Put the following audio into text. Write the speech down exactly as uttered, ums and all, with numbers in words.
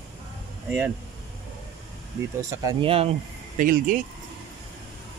Ayan. Dito sa kanyang tailgate.